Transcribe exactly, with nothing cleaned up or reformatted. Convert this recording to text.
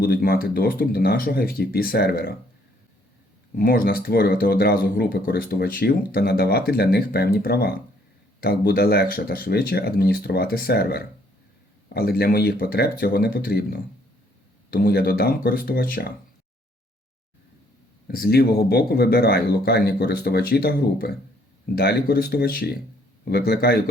Будуть мати доступ до нашого F T P сервера. Можна створювати одразу групи користувачів та надавати для них певні права. Так буде легше та швидше адмініструвати сервер. Але для моїх потреб цього не потрібно. Тому я додам користувача. З лівого боку вибираю "Локальні користувачі та групи". Далі "Користувачі". Викликаю.